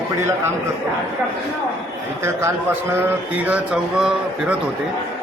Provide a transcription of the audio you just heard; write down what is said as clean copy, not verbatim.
ओपीडीला काम करतो. इथे कालपासनं तिघं चौघं फिरत होते.